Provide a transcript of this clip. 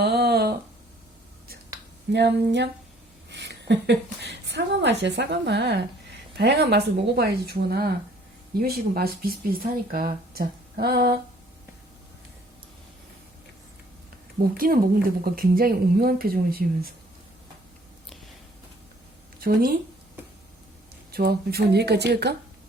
냠냠. 사과 맛이야, 사과 맛. 다양한 맛을 먹어봐야지, 주원아. 이유식은 맛이 비슷비슷하니까. 자, 아. 먹기는 먹는데 뭔가 굉장히 오묘한 표정을 지으면서. 주원이? 좋아. 그럼 주원 여기까지 찍을까?